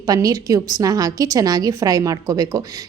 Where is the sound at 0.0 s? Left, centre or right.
Right.